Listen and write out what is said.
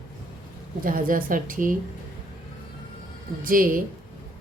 जहाजासाठी जे.